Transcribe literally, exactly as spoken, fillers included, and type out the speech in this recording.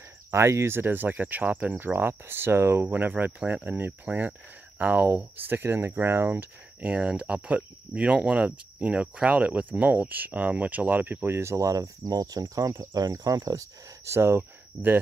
I use it as like a chop and drop. So whenever I plant a new plant, I'll stick it in the ground and I'll put, you don't wanna, you know, crowd it with mulch, um, which a lot of people use a lot of mulch and, comp and compost. So this